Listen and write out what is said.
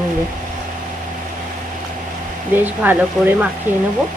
বেশ ভালো করে মাখিয়ে নেব।